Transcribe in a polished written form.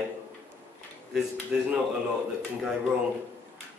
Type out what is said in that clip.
There's not a lot that can go wrong.